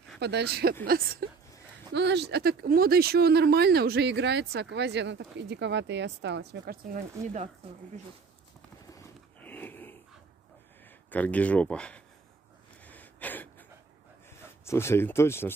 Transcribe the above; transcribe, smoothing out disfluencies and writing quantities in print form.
Подальше от нас. Ну, она ж, а так мода еще нормально, уже играется, а квази она так и диковатая и осталась. Мне кажется, она не даст, она убежит. Каргижопа. Слушай, точно.